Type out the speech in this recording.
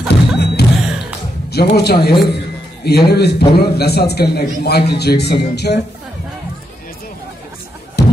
Ժողովուրդ ջան, երևի բոլորը լսած կլինեք Մայքլ Ջեքսոնին, չէ՞։